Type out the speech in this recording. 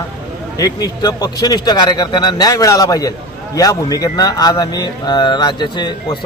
एकनिष्ठ पक्षनिष्ठ कार्यकर्त्यांना न्याय मिळाला पाहिजे या भूमिकेतनं आज आम्ही राज्याचे वस्त्र.